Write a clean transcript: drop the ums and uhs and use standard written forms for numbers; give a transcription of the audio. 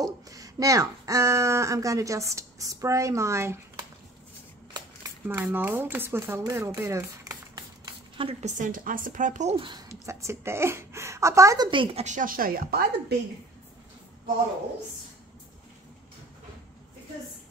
Now, I'm going to just spray my mold just with a little bit of 100% isopropyl. That's it there. I buy the big, actually I'll show you. I buy the big bottles because